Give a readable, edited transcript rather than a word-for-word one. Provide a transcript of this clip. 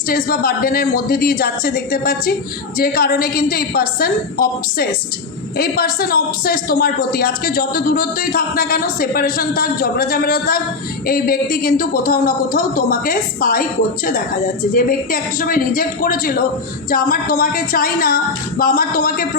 Stress বা বার্ডেনের মধ্যে দিয়ে যাচ্ছে দেখতে পাচ্ছি, যে কারণে কিন্তু এই পার্সন অবসেসড, এই পার্সন অবসেস তোমার প্রতি। আজকে যত দূরত্বই থাক না কেন, সেপারেশন থাক, ঝগড়া ঝামেলা থাক, এই ব্যক্তি কিন্তু কোথাও না কোথাও তোমাকে স্পাই করছে দেখা যাচ্ছে। যে ব্যক্তি একটা সময় রিজেক্ট করেছিল যে আমার তোমাকে চাই না বা আমার তোমাকে।